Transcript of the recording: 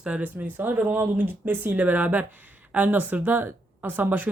Resmen insanlar ve Ronaldo'nun gitmesiyle beraber El Nasır'da Hasan Başkan.